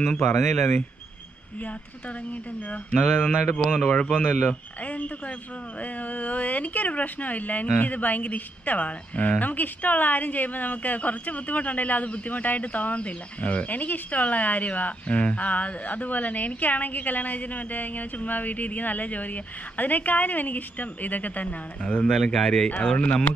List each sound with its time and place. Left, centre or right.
0.2 s speech: left
2.7 s speech: left
3.5 s speech: centre
22.1 s speech: centre